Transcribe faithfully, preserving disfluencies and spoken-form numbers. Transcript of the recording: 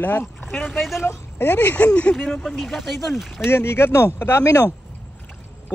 Lahat. Oh, meron pa idol oh. Ayan, ayan. Meron pang igat idol. Ayan, igat no. Kadami no.